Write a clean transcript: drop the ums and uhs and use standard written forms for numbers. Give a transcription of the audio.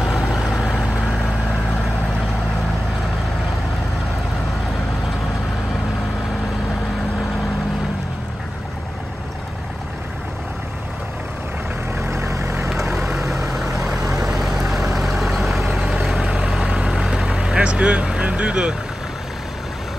That's good. And do the